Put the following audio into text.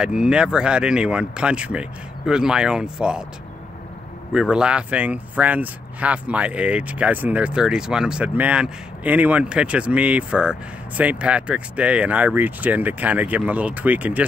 I'd never had anyone punch me. It was my own fault. We were laughing, friends half my age, guys in their 30s. One of them said, "Man, anyone pinches me for St. Patrick's Day," and I reached in to kind of give him a little tweak and just